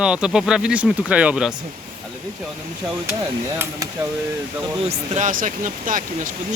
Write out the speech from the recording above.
No, to poprawiliśmy tu krajobraz. Ale wiecie, one musiały ten, nie? One musiały założyć. To był straszak na ptaki, na szkodniki.